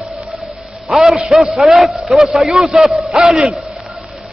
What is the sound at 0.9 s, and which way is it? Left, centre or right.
A man's voice, centre.